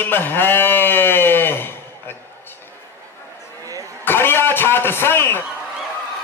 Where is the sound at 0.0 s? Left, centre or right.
Left.